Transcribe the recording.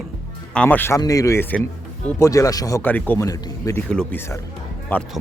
আমার সামনেই রয়েছেন উপজেলা সহকারী community medical officer Partha.